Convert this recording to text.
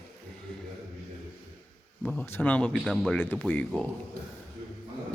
뭐 소나무 비단벌레도 보이고.